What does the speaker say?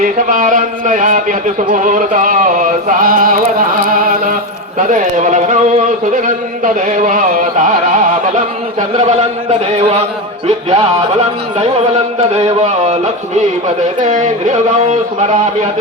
पारन्नयाति अतिसुमुहूर्त सावधान. तदेव लग्नौ सुदिनं तदेव ताराबलं चंद्रबलं तदेव विद्याबलं दैवबलं तदेव लक्ष्मीपदे ते गृहगौ स्मरामि.